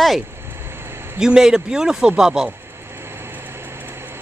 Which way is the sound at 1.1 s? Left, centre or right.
Centre.